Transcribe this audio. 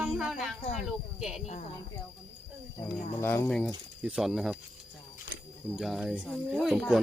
เฮานังเฮาลุกแกะนี่ของ มาล้างแมงกีสอนนะครับ คุณยายสมควร